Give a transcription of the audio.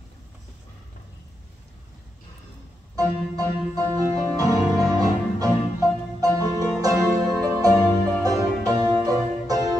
(no speech)